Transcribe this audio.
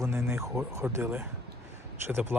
Вони не ходили. Чи тепла.